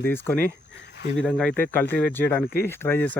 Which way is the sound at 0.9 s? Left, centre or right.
Left.